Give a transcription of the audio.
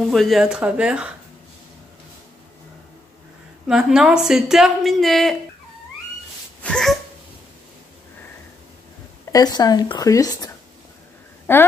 On voyait à travers. Maintenant, c'est terminé. Elle s'incruste. Hein?